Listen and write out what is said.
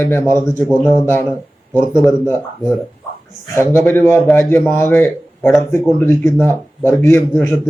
മർദ്ദിച്ച് കൊന്നതെന്നാണ് പുറത്തുവരുന്ന വിവരം. സംഘപരിവാർ രാജ്യമാകെ പടർത്തിക്കൊണ്ടിരിക്കുന്ന വർഗീയ വിദ്വേഷത്തിന്റെ.